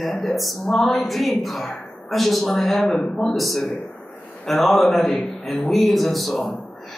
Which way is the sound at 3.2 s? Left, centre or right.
Centre.